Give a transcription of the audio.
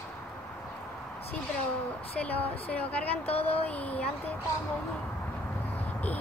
Sí, pero se lo cargan todo y antes estábamos allí.